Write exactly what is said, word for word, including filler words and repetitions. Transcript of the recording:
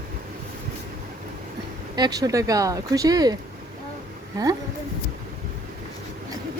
একশো টাকা। খুশি? হ্যাঁ।